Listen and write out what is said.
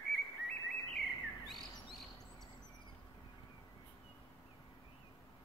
(no speech)